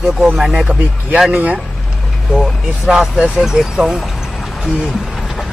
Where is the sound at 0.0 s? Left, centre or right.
Centre.